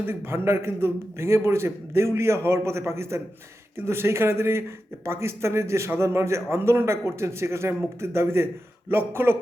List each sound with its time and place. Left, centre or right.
0.0 s a man's voice: right